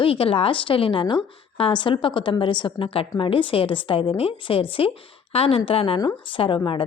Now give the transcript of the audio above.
ಈಗ ಲಾಸ್ಟಲ್ಲಿ ನಾನು ಸ್ವಲ್ಪ ಕೊತ್ತಂಬರಿ ಸೊಪ್ಪನ್ನ ಕಟ್ ಮಾಡಿ ಸೇರಿಸ್ತಾ ಇದ್ದೀನಿ. ಸೇರಿಸಿ ಆ ನಂತರ ನಾನು ಸರ್ವ್ ಮಾಡೋದು.